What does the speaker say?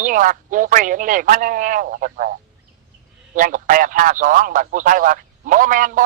หญิงว่ากูไปเห็นเลขมาแล้วเพิ่นว่า ยังกับ852บัดผู้ชายว่าบ่แม่นบ่